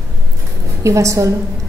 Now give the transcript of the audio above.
Iba solo.